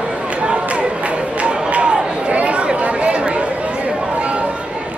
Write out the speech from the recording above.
Jamie said Robert's train.